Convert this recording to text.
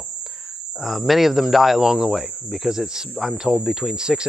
Many of them die along the way because it's, I'm told, between 6